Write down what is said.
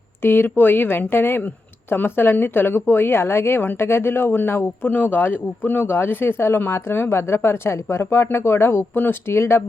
తీరిపోయి వెంటనే సమస్యలన్నీ తొలగిపోయి, అలాగే వంటగదిలో ఉన్న ఉప్పును గాజు సీసాలో మాత్రమే భద్రపరచాలి. పొరపాటున కూడా ఉప్పును స్టీల్ డబ్బా.